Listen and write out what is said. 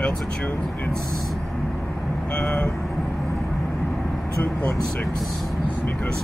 Altitude, it's 2.6 because